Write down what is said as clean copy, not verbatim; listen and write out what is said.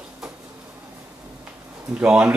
Go on to